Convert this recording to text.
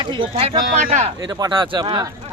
এটা পাঁঠা। এটা পাঠা আছে আপনার।